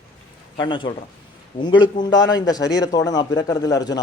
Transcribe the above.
கண்ணன் சொல்றான், உங்களுக்கு உண்டான இந்த சரீரத்தோட நான் பிறக்கிறது இல்லை அர்ஜுனா.